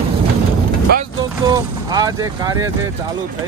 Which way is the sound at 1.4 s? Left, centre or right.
Centre.